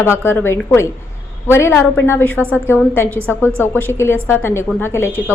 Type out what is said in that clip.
प्रभाकर वेंडकुळे. वरील आरोपींना विश्वासात घेऊन त्यांची सखोल चौकशी केली असता त्यांनी गुन्हा केल्याची.